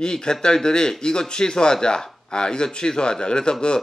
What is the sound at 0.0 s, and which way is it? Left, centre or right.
A man's voice, left.